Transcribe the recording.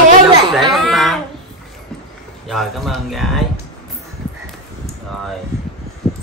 Cô dâu chú rể chúng ta. Rồi, cảm ơn gái. Rồi.